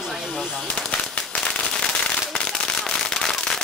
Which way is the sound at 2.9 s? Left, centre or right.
Centre.